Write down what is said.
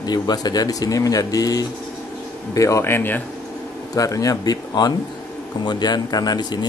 Diubah saja di sini menjadi BON ya. Itu artinya beep on. Kemudian karena di sini